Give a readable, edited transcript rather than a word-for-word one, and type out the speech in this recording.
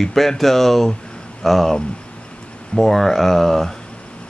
Bento, more.